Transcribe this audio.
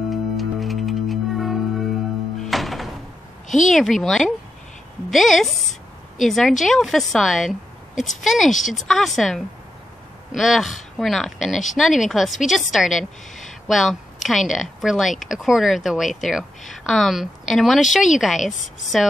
Hey everyone, this is our jail facade. It's finished, it's awesome. Ugh, we're not finished, not even close. We just started. Well, kinda. We're like a quarter of the way through. And I want to show you guys. So